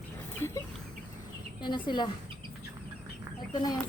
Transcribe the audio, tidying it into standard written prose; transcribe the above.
Yan na sila. Ito na yung